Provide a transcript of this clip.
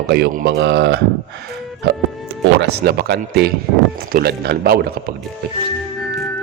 Kayong mga oras na bakante, tulad na halimbawa nakapag kayo.